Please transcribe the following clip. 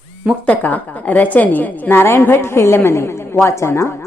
ಮುಕ್ತಕ ರಚನೆ ನಾರಾಯಣ್ ಭಟ್ ಹಿಳ್ಳೆಮನೆ, ವಾಚನ.